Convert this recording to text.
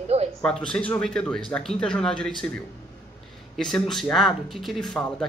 492, da Quinta Jornada de Direito Civil. Esse enunciado, o que que ele fala?